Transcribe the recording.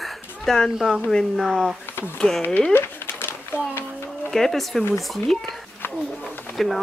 Dann brauchen wir noch Gelb. Gelb. Gelb ist für Musik. Genau.